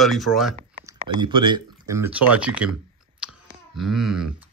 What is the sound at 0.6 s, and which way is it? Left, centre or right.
Speech, centre.